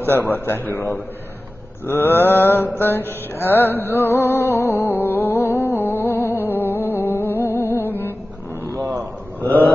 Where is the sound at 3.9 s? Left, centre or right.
Left.